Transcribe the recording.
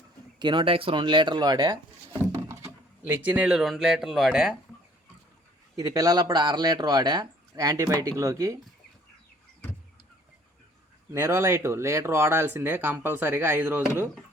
కినోటెక్స్ 2 లీటర్లు వాడా. లిచ్చి నీళ్ళు 2 లీటర్లు వాడా. ఇది పిల్లలప్పుడు అర లీటర్ వాడా యాంటీబయాటిక్లోకి. నెరోలైట్ లీటర్ వాడాల్సిందే కంపల్సరీగా 5 రోజులు.